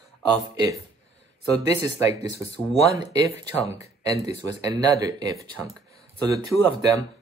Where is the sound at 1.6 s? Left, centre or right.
Centre.